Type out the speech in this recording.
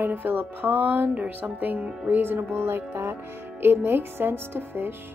Trying to fill a pond or something reasonable like that, it makes sense to fish.